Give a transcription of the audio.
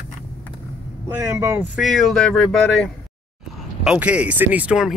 Lambeau Field, everybody. Okay, Sydney Storm.